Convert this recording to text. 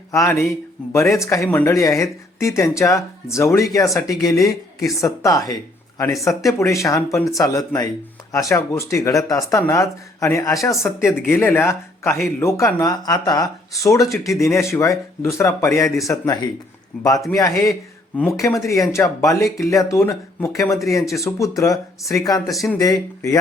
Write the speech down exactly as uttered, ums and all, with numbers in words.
आणि बरेच काही मंडळी आहेत ती त्यांच्या जवळीक यासाठी गेली की सत्ता आहे आणि सत्तेपुढे शहाणपण चालत नाही. अशा गोष्टी घडत असतानाच आणि अशा सत्तेत गेलेल्या काही लोकांना आता सोडचिठ्ठी देण्याशिवाय दुसरा पर्याय दिसत नाही. बातमी आहे मुख्यमंत्री यांच्या बालेकिल्ल्यातून मुख्यमंत्री यांचे सुपुत्र श्रीकांत शिंदे.